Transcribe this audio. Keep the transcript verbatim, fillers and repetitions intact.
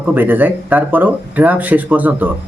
বেঁধে যায়। তারপরও ট্রাম্প শেষ পর্যন্ত।